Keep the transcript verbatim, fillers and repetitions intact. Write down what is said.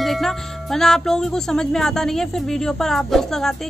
देखना, वरना आप लोगों को कुछ समझ में आता नहीं है, फिर वीडियो पर आप दोष लगाते हैं।